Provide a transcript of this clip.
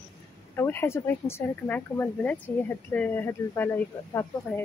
أول حاجة بغيت نشارك معكم البنات هي هاد ال balai vapeur.